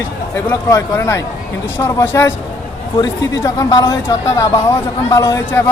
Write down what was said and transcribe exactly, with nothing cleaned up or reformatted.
এগুলো ক্রয় করে নাই। কিন্তু সর্বশেষ পরিস্থিতি যখন ভালো হয়েছে, অর্থাৎ আবহাওয়া যখন ভালো হয়েছে এবং